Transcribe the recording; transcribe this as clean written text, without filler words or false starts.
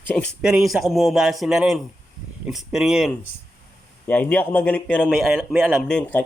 Sa experience ako bumabase na rin. Experience. Yeah, hindi ako magaling pero may alam din kahit.